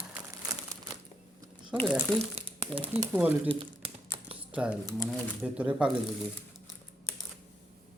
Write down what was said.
সব একই একই কোয়ালিটির স্টাইল, মানে ভেতরে ফাঁকে ঝুঁকে।